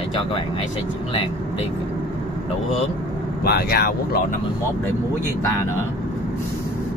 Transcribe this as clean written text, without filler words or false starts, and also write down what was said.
Để cho các bạn ấy sẽ chuyển làn đi đủ hướng và ra quốc lộ 51 để múa với người ta nữa.